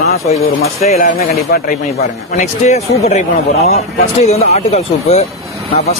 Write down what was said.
So இது ஒரு must, எல்லாருமே கண்டிப்பாக ட்ரை பண்ணி பாருங்க. Next soup try பண்ண போகிறோம். ஃபர்ஸ்ட் இது வந்து ஆட்டுக்கால் சூப்பு. நான் ஃபர்ஸ்ட்